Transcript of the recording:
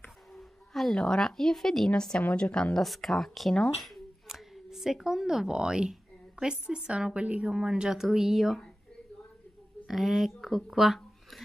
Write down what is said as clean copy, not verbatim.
Allora, io e Fedino stiamo giocando a scacchi, no? Secondo voi, questi sono quelli che ho mangiato io? Ecco qua.